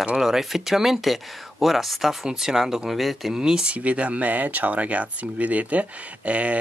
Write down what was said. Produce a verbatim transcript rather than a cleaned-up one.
Allora, effettivamente ora sta funzionando, come vedete mi si vede a me, ciao ragazzi, mi vedete? Eh,